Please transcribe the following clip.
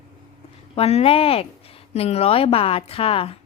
วันแรก 100 บาทค่ะ